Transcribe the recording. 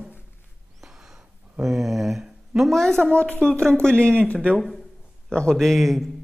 No mais, a moto tudo tranquilinha, entendeu? Já rodei.